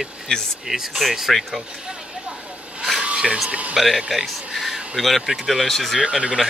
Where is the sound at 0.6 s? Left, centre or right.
Centre.